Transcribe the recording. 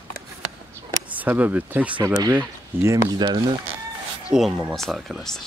Sebebi, tek sebebi yem giderinin olmaması arkadaşlar.